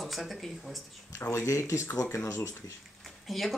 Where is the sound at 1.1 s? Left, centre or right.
Left.